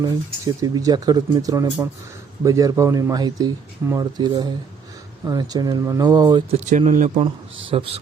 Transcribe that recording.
નહીં, જેથી બીજા ખેડૂત મિત્રોને પણ બજાર ભાવની માહિતી મળતી રહે. અને ચેનલમાં નવા હોય તો ચેનલને પણ સબસ્ક્રાઈબ.